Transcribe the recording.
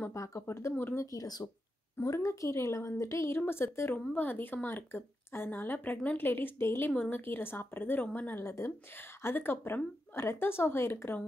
நம்ம பார்க்க போகிறது முருங்கைக்கீரை சூப். முருங்கைக்கீரையில் வந்துட்டு இரும்பு சத்து ரொம்ப அதிகமாக இருக்குது. அதனால் pregnant ladies daily முருங்கைக்கீரை சாப்பிட்றது ரொம்ப நல்லது. அதுக்கப்புறம் ரத்த சோகை இருக்கிறவங்க.